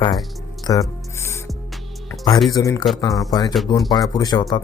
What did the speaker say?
काय तर भारी जमीन करताना पाण्याच्या दोन पाळ्या पुरेशा होतात.